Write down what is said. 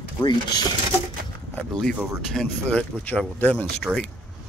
Reach, I believe, over 10 foot, which I will demonstrate.